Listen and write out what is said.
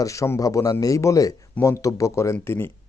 সম্ভাবনা নেই বলে মন্তব্য করেন তিনি।